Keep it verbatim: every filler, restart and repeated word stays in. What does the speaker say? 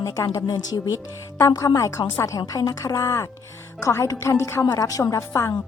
ในการดำเนินชีวิต ตามความหมายของศาสตร์แห่งไพ่นาคราช ขอให้ทุกท่านที่เข้ามารับชมรับฟัง